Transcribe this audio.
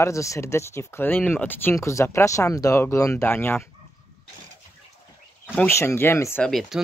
Bardzo serdecznie w kolejnym odcinku zapraszam do oglądania. Usiądziemy sobie tu.